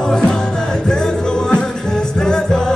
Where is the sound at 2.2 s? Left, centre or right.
Centre.